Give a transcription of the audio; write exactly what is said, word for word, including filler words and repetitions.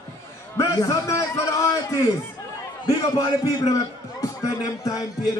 Make some noise for the artists. Big up all the people that spend them time pay.